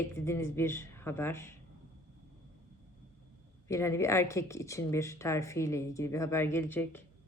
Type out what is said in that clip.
Beklediğiniz bir haber. Bir hani bir erkek için bir terfiyle ilgili bir haber gelecek.